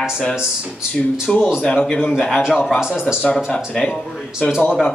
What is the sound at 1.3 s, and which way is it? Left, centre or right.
Speech, centre.